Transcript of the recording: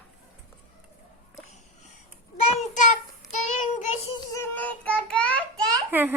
Ben traktörün köşesine kakarken.